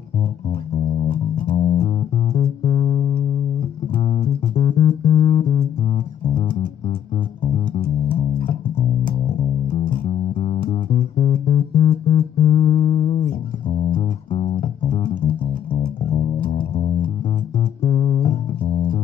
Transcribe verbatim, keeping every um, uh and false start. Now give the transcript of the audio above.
(no speech)